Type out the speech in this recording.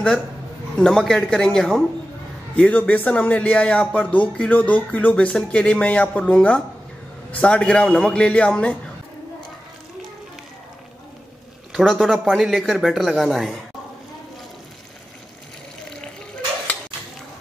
अंदर नमक ऐड करेंगे हम। ये जो बेसन हमने लिया है यहाँ पर 2 किलो बेसन के लिए मैं यहाँ पर लूँगा 60 ग्राम नमक ले लिया हमने। थोड़ा थोड़ा पानी लेकर बैटर लगाना है।